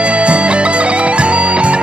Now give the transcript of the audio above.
(no speech)